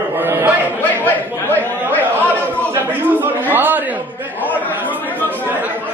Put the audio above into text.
Wait. All them. All them.